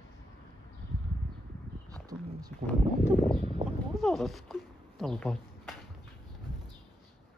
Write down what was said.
人のこれなんでこれわざわざ作ったのか。